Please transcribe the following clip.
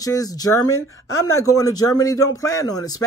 German. I'm not going to Germany. Don't plan on it.